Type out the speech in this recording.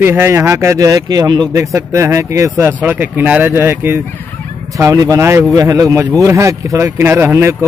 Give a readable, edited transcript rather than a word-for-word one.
है यहाँ का जो है कि हम लोग देख सकते हैं कि सड़क के किनारे जो है कि छावनी बनाए हुए हैं, लोग मजबूर हैं कि सड़क के किनारे रहने को।